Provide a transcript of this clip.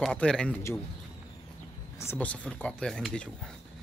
عطير عندي جوا، هسه بوصف لكم عطير عندي جوا.